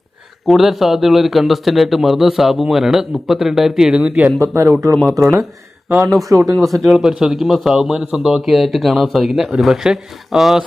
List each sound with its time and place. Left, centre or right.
0.4 s speech: centre
4.4 s speech: right
6.6 s speech: centre
6.9 s speech: centre